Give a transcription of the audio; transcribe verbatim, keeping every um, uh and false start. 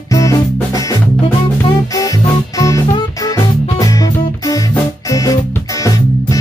(no speech)